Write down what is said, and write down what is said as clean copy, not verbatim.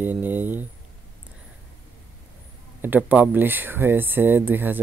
নেই। এটা পাবলিশ হয়েছে 2000।